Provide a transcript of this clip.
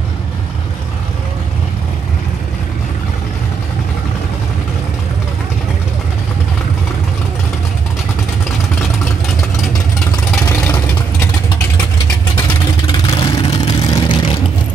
(no speech)